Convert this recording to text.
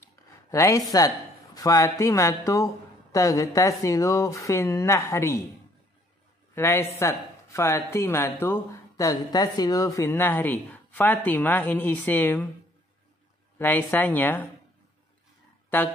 Laisat Fatimatu tagtasilu fin nahri. Laisat Fatimatu tagtasilu fin nahri. Fatimah ini isim, laisanya.